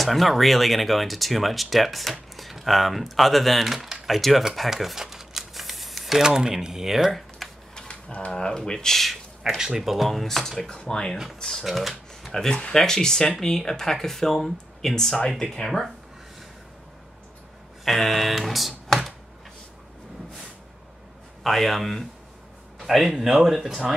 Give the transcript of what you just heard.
So I'm not really going to go into too much depth, other than I do have a pack of film in here, which actually belongs to the client. So they actually sent me a pack of film inside the camera, and I didn't know it at the time.